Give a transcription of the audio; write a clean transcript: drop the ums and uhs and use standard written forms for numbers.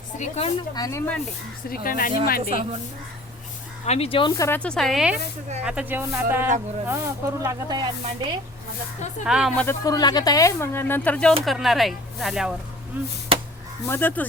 श्रीखंड आणि मांडे. श्रीखंड आणि मांडे. आम्ही जेवण करायचंच आहे आता. जेवण आता करू लागत आहे आणि मांडे हा मदत करू लागत आहे. मग नंतर जेवण करणार आहे झाल्यावर. मदतच.